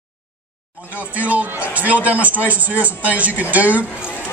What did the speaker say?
I'm going to do a few little demonstrations here, some things you can do.